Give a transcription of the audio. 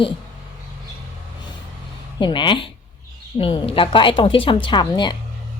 เห็นไหม นี่ แล้วก็ไอ้ตรงที่ช้ำๆเนี่ย